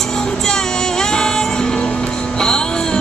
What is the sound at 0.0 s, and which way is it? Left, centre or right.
Music, centre.